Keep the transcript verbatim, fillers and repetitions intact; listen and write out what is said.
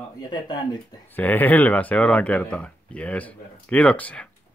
No, jätetään nyt. Selvä, seuraavaan kertaan. Yes. Kiitoksia.